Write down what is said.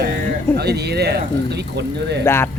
เอาอีดีเนี่ยมีขนอยู่เนี่ย ดาด